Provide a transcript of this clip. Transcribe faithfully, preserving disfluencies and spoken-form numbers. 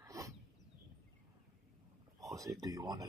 Jose, do you wanna